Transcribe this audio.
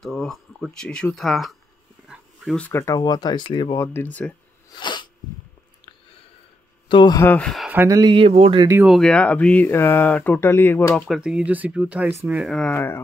तो कुछ इशू था, फ्यूज़ कटा हुआ था, इसलिए बहुत दिन से। तो फाइनली ये बोर्ड रेडी हो गया। अभी टोटली एक बार ऑफ करते हैं। ये जो CPU था इसमें।